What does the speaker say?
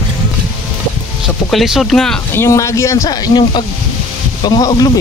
Sa pagkalisod nga inyong naagian sa inyong panguha og lubi.